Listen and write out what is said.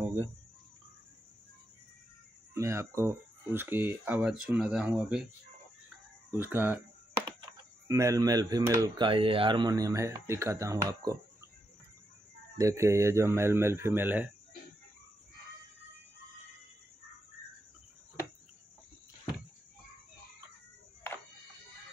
हो गया। मैं आपको उसकी आवाज़ सुनाता हूँ अभी। उसका mail male female का ये हारमोनियम है, दिखाता हूँ आपको। देखिए ये जो mail male female है।